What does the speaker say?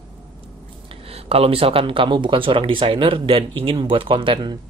Kalau misalkan kamu bukan seorang desainer dan ingin membuat konten